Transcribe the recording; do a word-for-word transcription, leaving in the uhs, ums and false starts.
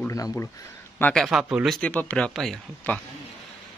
enam puluh. Pakai Fabulous tipe berapa ya? Lupa.